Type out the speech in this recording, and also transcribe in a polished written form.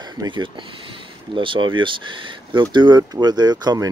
Make it less obvious. They'll do it where they'll come in.